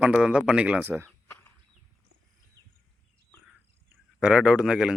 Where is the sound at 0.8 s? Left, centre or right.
Right.